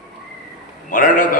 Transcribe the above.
Maratha.